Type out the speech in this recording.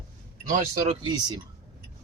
0,48.